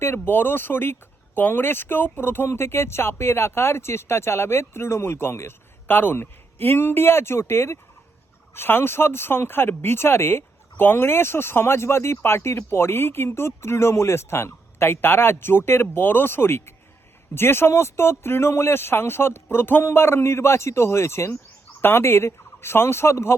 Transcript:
বড় শরিক কংগ্রেসকেও প্রথম থেকে চাপে রাখার চেষ্টা চালাবে তৃণমূল কংগ্রেস। কারণ ইন্ডিয়া জোটের সাংসদ সংখ্যার বিচারে কংগ্রেস ও সমাজবাদী পার্টির পরেই কিন্তু তৃণমূলের স্থান, তাই তারা জোটের বড় শরিক। যে সমস্ত তৃণমূলের সাংসদ প্রথমবার নির্বাচিত হয়েছেন তাদের সংসদ ভবন।